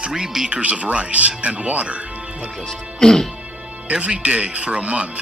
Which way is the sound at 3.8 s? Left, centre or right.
Right.